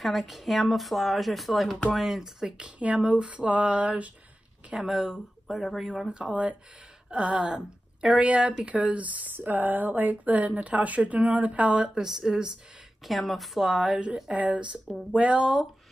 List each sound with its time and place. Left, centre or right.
0.0 s speech: centre
2.6 s speech: right
4.7 s speech: centre
6.1 s speech: right
8.1 s speech: right
9.3 s speech: right; by 12.5 s centre
13.0 s speech: centre
13.7 s speech: centre
14.3 s speech: right
14.9 s speech: centre
15.1 s speech: right